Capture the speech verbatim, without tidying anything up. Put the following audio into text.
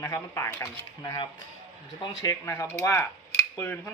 นะครับ มันต่างกันนะครับผมจะต้องเช็คนะครับ เพราะว่าปืนค่อน